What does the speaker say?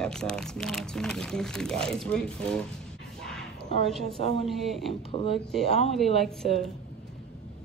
Outside tomorrow, too much density, y'all. It's really full. All right, y'all, so I went ahead and plucked it. I don't really like to.